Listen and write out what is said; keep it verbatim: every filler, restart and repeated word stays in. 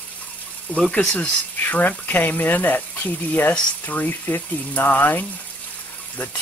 Lucas's shrimp came in at T D S three fifty-nine. The